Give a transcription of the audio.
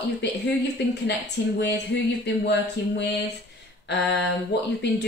Who you've been connecting with, who you've been working with, what you've been